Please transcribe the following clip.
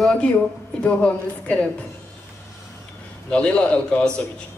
Pedagogiju i duhovnu skrb. Dalila Elkasović.